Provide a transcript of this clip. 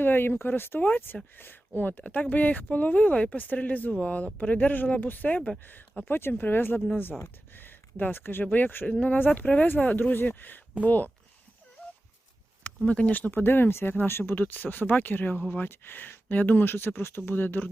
Їм користуватися. От, а так би я їх половила і постерилізувала, передержала б у себе, а потім привезла б назад. Да, скажи, бо якщо, ну, назад привезла, друзі, бо ми, звісно, подивимося, як наші будуть собаки реагувати. Ну, я думаю, що це просто буде.